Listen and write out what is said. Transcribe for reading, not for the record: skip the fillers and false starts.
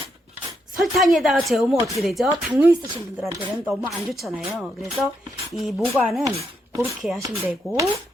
설탕에다가 재우면 어떻게 되죠? 당뇨 있으신 분들한테는 너무 안 좋잖아요. 그래서 이 모과는 그렇게 하시면 되고.